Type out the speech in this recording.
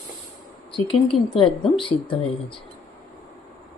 Chicken কিন্তু একদম সিদ্ধ হয়ে গেছে।